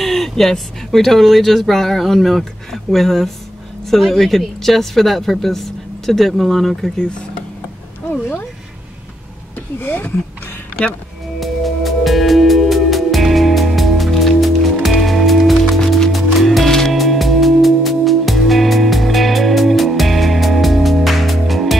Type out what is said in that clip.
Yes, we totally just brought our own milk with us so that we could, just for that purpose, to dip Milano cookies. Oh, really? You did? Yep.